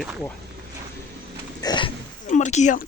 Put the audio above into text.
О. Маркіян.